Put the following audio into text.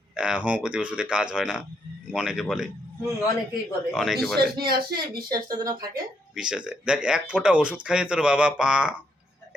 Homeopathy ওষুধে কাজ হয় না অনেকে বলে। অনেকেই বলে। অনেকে বলে। বিশ্বাস নিয়ে আসে, বিশ্বাসটা যেন থাকে। বিশ্বাস। দেখ, এক ফোঁটা ওষুধ খাইয়ে তোর বাবা পা।